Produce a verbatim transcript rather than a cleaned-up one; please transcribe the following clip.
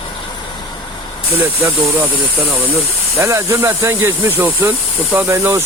Biletler doğru adresten alınır. Hele cümleten geçmiş olsun. Sultanbeyli'ne hoş.